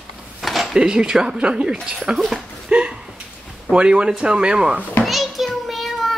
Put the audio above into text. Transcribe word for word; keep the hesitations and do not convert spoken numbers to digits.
Did you drop it on your toe? What do you want to tell Mama? Thank you, Mama.